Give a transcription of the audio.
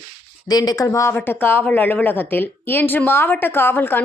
திண்டுக்கல் மாவட்ட காவல் அலுவலகத்தில் இன்று மாவட்ட காவல்.